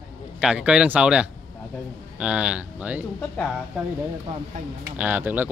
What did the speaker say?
Cả cái cây đằng sau đây à? Cả cây. À đấy. Nói chung tất cả cây đấy là toàn thanh nó. À, tức là.